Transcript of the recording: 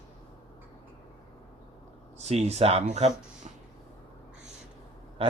43 ครับ